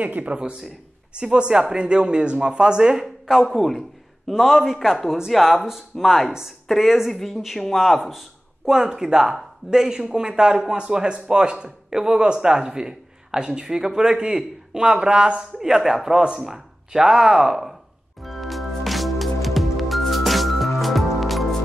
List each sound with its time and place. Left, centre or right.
0.0 s a man's voice: right; by 8.2 s centre
8.6 s a man's voice: centre
18.2 s music: centre